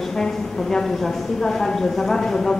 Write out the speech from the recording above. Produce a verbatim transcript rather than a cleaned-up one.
Mieszkańców powiatu żarskiego, a także za bardzo dobry.